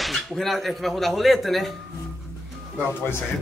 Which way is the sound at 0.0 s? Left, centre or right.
Centre.